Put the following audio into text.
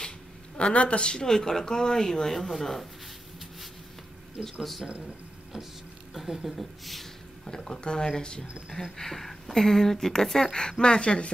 あなた白いから可愛いわよ、ほら。よしこさん。ほら、これ可愛らしい。藤子さん、マーシャルさん。